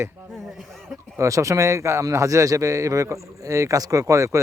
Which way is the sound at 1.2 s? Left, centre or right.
Right.